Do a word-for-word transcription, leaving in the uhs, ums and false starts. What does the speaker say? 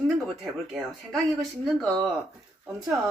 씻는 거부터 해볼게요. 생강 이거 씻는 거 엄청.